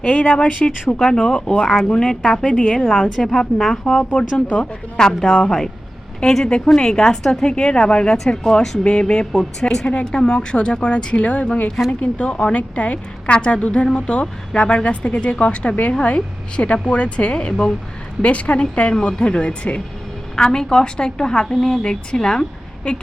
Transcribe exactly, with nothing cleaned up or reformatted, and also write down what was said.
এই rubber sheet শুকানো ও আগুনের তাপে দিয়ে লালচে ভাব না হওয়া পর্যন্ত তাপ দেওয়া হয়। এই যে দেখুন, এই গাছটা থেকে রাবার গাছের কষ বেয়ে বেয়ে পড়ছে। এখানে একটা মগ সোজা করা ছিল এবং এখানে কিন্তু অনেকটাই কাঁচা দুধের মতো রাবার গাছ থেকে যে কষটা বের হয় সেটা পড়েছে এবং বেশ খানিকটা এর মধ্যে রয়েছে। আমি কষটা একটু হাতে নিয়ে দেখছিলাম, একটু।